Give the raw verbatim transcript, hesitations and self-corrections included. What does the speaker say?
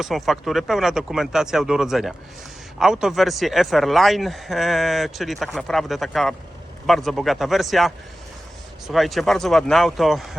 Są faktury, pełna dokumentacja do urodzenia. Auto w wersji F R Line, e, czyli tak naprawdę taka bardzo bogata wersja. Słuchajcie, bardzo ładne auto.